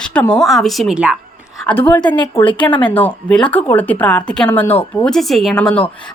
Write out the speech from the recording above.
നഷ്ടമോ ആവശ്യമില്ല. അതുപോലെ തന്നെ കുളിക്കണമെന്നോ വിളക്ക് കൊളുത്തി പ്രാർത്ഥിക്കണമെന്നോ പൂജ ചെയ്യണമെന്നോ.